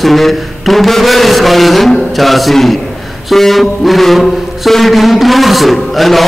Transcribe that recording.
Together is called as in chassis. So ಇದು, so it includes and.